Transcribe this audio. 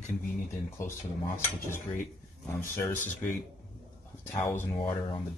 Convenient and close to the mosque, which is great. Service is great. Towels and water on the